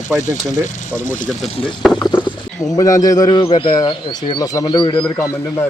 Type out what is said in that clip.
ഉപ്പായിട്ട് നിൽക്കുന്നുണ്ട്. അപ്പോൾ അതും പൊട്ടിച്ചെടുത്തിട്ടുണ്ട്. മുമ്പ് ഞാൻ ചെയ്തൊരു മറ്റേ സീഡ്ലെസ് ലെമന്റെ വീഡിയോയിലൊരു കമൻറ്റ് ഉണ്ടായിരുന്നു.